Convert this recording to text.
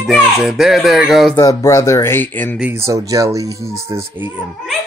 Dancing. There goes the brother hating. He's so jelly. He's just hating.